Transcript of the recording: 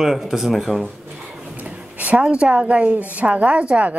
Тызыныкхавна. Шаг чаагай, Шагаа чаагай!